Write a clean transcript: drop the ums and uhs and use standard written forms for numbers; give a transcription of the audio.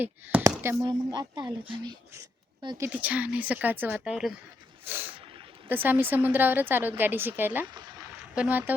त्यामुळं मग आता आलो आम्ही. बघ किती छान आहे सकाळचं वातावरण. तसं आम्ही समुद्रावरच आलो गाडी शिकायला, पण वातावरण.